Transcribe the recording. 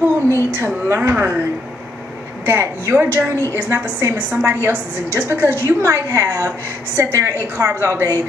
People need to learn that your journey is not the same as somebody else's, and just because you might have sat there and ate carbs all day.